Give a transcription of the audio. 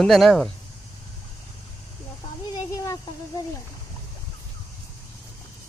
না এবার। সবই বেশি মাছ তত।